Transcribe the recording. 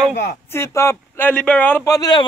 Se tá liberado, pode levar.